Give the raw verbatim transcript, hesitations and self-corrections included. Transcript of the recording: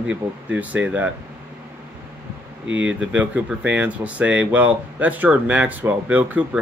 People do say that. The, the Bill Cooper fans will say, well, that's Jordan Maxwell. Bill Cooper